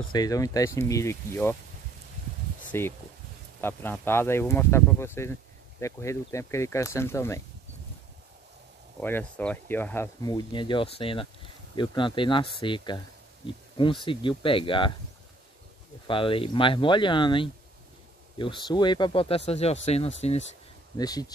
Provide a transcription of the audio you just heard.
Vocês, onde tá esse milho aqui, ó, seco. Tá plantado, aí eu vou mostrar pra vocês no decorrer do tempo que ele crescendo também. Olha só aqui, ó, as mudinhas de Ocena. Eu plantei na seca e conseguiu pegar. Eu falei, mas molhando, hein? Eu suei pra botar essas Ocena assim nesse